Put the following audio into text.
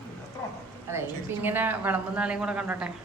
അതെ, ഇപ്പൊ ഇങ്ങനെ വിളമ്പുന്ന ആളെയും കൂടെ കണ്ടോട്ടെ.